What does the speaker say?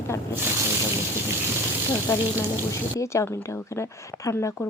তারপরে তরকারিটা বসিয়ে দিচ্ছি। তরকারি মানে বসিয়ে দিয়ে চাউমিনটা ওখানে ঠান্ডা করব।